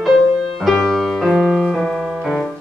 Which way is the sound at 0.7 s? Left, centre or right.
Centre.